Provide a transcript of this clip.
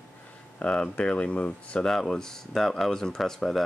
Barely moved. So that I was impressed by that.